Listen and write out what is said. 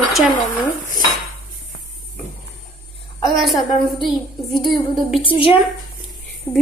Yapacağım ben bunu. Arkadaşlar, ben videoyu burada bitireceğim.